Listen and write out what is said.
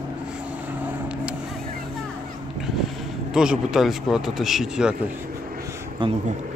Тоже пытались куда-то тащить якорь. А ну-ка.